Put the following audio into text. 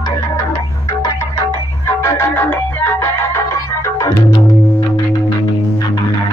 (no speech)